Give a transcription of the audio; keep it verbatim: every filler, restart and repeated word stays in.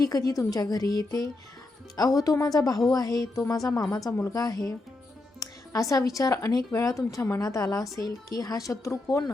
कधी तुमच्या घरी येते. अहो, तो माझा भाऊ आहे, तो माझा मामाचा मुलगा आहे, असा विचार अनेक वेळा तुमच्या मनात आला असेल की हा शत्रू कोण?